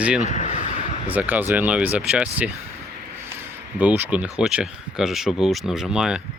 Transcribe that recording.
Заказує нові запчасті. Беушку не хоче, каже, що беушну вже має.